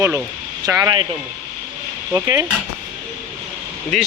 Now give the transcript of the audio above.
બોલો, ચાર આઈટમો. ઓકે. This.